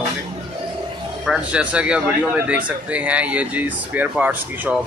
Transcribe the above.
Friends, जैसा कि आप वीडियो में देख सकते हैं, ये जी स्पेयर पार्ट्स की शॉप।